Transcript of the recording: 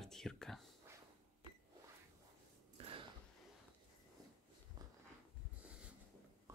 Квартирка.